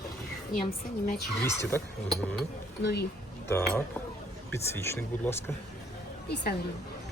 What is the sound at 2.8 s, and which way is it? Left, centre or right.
Speech, left.